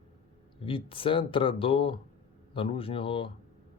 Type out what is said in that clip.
Від центра до наружнього.